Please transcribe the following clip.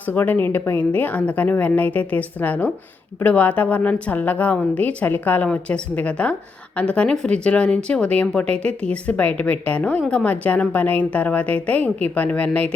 కూడా నిండిపోయింది, అందుకని వెన్న అయితే తీస్తున్నాను. ఇప్పుడు వాతావరణం చల్లగా ఉంది, చలికాలం వచ్చేసింది కదా, అందుకని ఫ్రిడ్జ్లో నుంచి ఉదయం పూట అయితే తీసి బయట పెట్టాను. ఇంకా మధ్యాహ్నం పని అయిన తర్వాత అయితే ఇంక ఈ పని వెన్న అయితే.